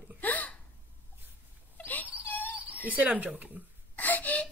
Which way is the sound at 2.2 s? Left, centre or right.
Left.